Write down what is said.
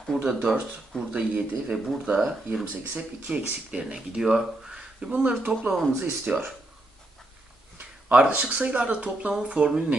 Burada 4, burada 7 ve burada 28 hep 2 eksiklerine gidiyor. Ve bunları toplamamızı istiyor. Ardışık sayılarda toplamın formülü.